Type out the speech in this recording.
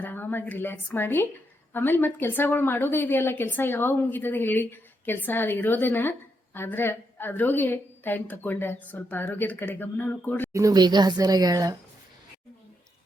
ಆರಾಮಾಗಿ ರಿಲ್ಯಾಕ್ಸ್ ಮಾಡಿ. ಆಮೇಲೆ ಮತ್ತೆ ಕೆಲಸಗಳು ಮಾಡೋದೇ ಇದೆಯಲ್ಲ, ಕೆಲಸ ಯಾವಾಗ ಮುಗೀತದೆ ಹೇಳಿ? ಕೆಲಸ ಇರೋದೇನ, ಆದ್ರೆ ಅದ್ರೋಗೆ ಟೈಮ್ ತಕೊಂಡೆ ಸ್ವಲ್ಪ ಆರೋಗ್ಯದ ಕಡೆ ಗಮನನೂ ಕೊಡ್ರಿ. ಇನ್ನು ಬೇಗ ಹಜರಾಗ್ಯಾಳ.